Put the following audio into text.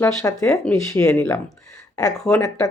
সাথে মিশিয়ে নিলাম। এখন একটা